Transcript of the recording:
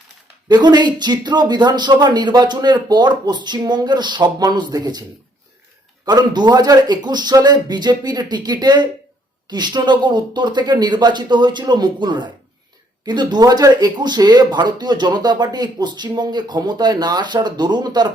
দেখুন, এই চিত্র বিধানসভা নির্বাচনের পর পশ্চিমবঙ্গের সব মানুষ দেখেছেন। কারণ 2021 সালে বিজেপির টিকিটে কৃষ্ণনগর উত্তর থেকে নির্বাচিত হয়েছিল মুকুল রায়। কিন্তু 2021-এ ভারতীয় জনতা পার্টি এই পশ্চিমবঙ্গে ক্ষমতায় না আসার দরুন তার